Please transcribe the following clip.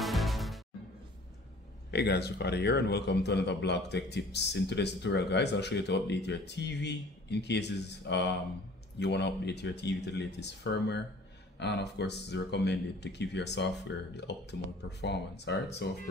Hey guys, Ricardo here and welcome to another Blog Tech Tips. In today's tutorial, guys, I'll show you to update your TV in cases you want to update your TV to the latest firmware, and of course it's recommended to give your software the optimal performance. Alright, so of